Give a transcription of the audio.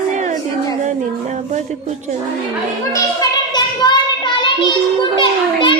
ದಿಂದ ನಿನ್ನ ಬದುಕು ಚಂದ. Food is better than gold. Toilet is good.